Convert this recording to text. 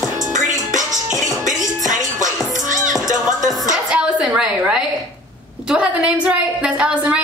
Pretty bitch, itty bitty tiny waist. Don't want the smoke. That's Addison Rae, right? Do I have the names right? That's Addison Rae.